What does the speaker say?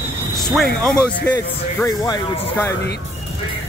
Swing almost hits Great White, which is kind of neat.